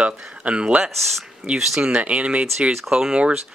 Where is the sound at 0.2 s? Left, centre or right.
Right.